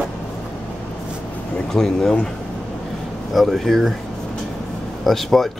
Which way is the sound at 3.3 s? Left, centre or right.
Centre.